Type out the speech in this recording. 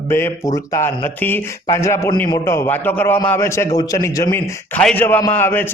બે પૂરતા નથી. પાંજરાપોળની મોટો વાતો કરવામાં આવે છે, ગૌચરની જમીન ખાઈ જવામાં આવે છે.